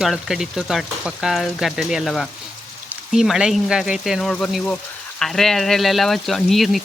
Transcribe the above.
ಜೋಳದ ಕಡಿತ್ತು ತೋಟದ ಪಕ್ಕ ಗದ್ದೆಲಿ ಎಲ್ಲವ. ಈ ಮಳೆ ಹಿಂಗಾಗೈತೆ ನೋಡ್ಬೋದು ನೀವು. ಅರೆ ಅರೆಲೆಲ್ಲವ ನೀರು.